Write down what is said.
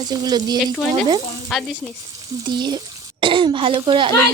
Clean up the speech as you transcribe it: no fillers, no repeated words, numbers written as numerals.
সেগুলো দিয়ে দিতে হবে। আর দিস নিস। দিয়ে ভালো করে আলু।